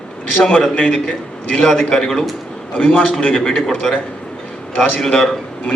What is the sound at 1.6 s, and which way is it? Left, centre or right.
Speech, centre.